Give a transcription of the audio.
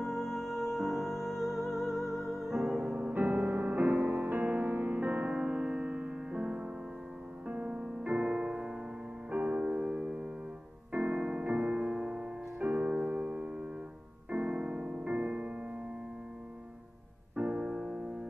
(no speech)